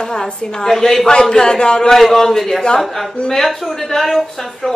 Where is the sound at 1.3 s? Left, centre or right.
Centre.